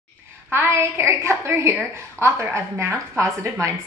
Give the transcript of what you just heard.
Hi, Kerry Cutler here, author of Math Positive Mindset.